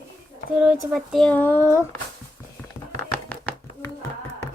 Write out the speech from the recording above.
들어오지 마세요.